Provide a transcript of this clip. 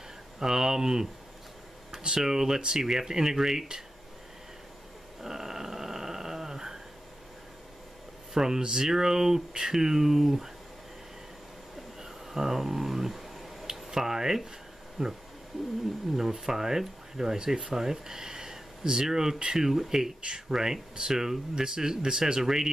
So let's see, we have to integrate from 0 to 5. No, 5. Why do I say 5? 0 to h, right? So this has a radius.